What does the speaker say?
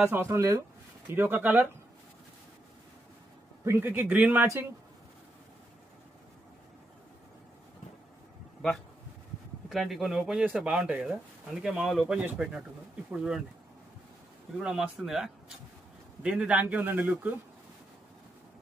అవసరం లేదు. ఇది ఒక కలర్, పింక్కి గ్రీన్ మ్యాచింగ్. బా ఇట్లాంటివి కొన్ని ఓపెన్ చేస్తే బాగుంటాయి కదా, అందుకే మా వాళ్ళు ఓపెన్ చేసి పెట్టినట్టున్నారు. ఇప్పుడు చూడండి, ఇది కూడా మస్తుంది కదా, దీన్ని దానికే ఉందండి లుక్.